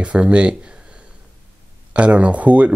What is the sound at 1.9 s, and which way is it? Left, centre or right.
Speech, right.